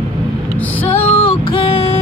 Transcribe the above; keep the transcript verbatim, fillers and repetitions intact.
So good.